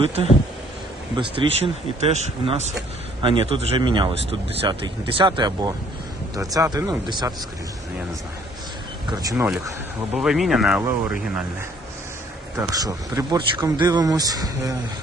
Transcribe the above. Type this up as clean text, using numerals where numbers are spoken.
Бите, без тріщин, і теж у нас. А ні, тут вже мінялось, тут 10-й. 10 або 20-й, ну 10 скоріше, я не знаю. Коротше, нолік. Лобове міняне, але оригінальне. Так що, приборчиком дивимось.